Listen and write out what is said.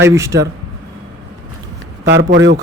5 star. তারপরে।